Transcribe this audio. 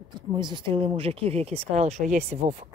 Тут ми зустріли мужиків, які сказали, що є вовки.